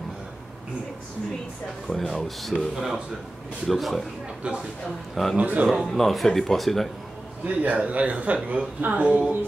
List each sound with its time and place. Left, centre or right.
1.9 s speech: centre
4.4 s speech: right
5.1 s speech: centre
5.4 s a man's voice: right
5.7 s speech: centre
7.4 s a man's voice: right